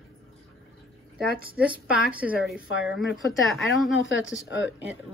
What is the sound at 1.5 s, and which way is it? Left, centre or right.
Speech, centre.